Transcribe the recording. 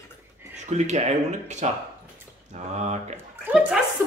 شكون اللي كيعاونك أكثر؟ هاكا. وتعصب.